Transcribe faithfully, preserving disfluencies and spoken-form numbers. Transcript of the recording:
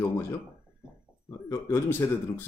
용어죠. 어, 요, 요즘 세대들은.